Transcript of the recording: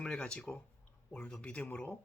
가지고 오늘도 믿음으로.